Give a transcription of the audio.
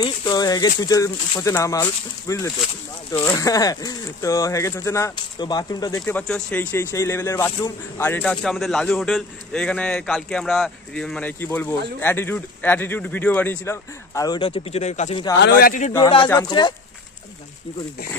তো হেগে ছুচে হচ্ছে না মাল, বুঝলে তো? তো তো হেগে ছুচে না। তো বাথরুমটা দেখতে পাচ্ছ, সেই সেই সেই লেভেলের বাথরুম। আর এটা হচ্ছে আমাদের লালু হোটেল। এখানে কালকে আমরা মানে কি বলবো, অ্যাটিটিউড ভিডিও বানিয়েছিলাম। আর ওইটা হচ্ছে পিছনে কাছে মিঠা। আর ওই অ্যাটিটিউড ভিডিওটা হচ্ছে কি করিস?